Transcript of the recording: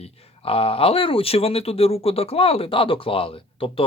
Але чи вони туди руку доклали? Да, доклали. Тобто.